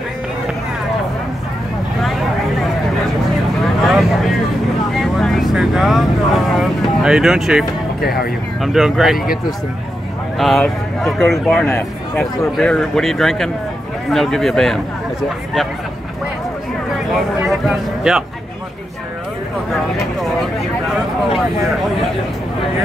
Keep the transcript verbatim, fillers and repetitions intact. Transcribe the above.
You want to sit down or How you doing, Chief? Okay, how are you? I'm doing great. How do you get this thing? Uh, just go to the bar and ask. Ask for a beer. What are you drinking? And they'll give you a band. That's it? Yep. Yeah. You want to stay up or down or up or here?